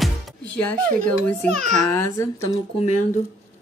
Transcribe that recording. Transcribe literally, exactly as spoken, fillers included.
Já chegamos em casa, estamos comendo.